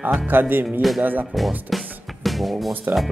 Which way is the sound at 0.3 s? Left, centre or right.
Right.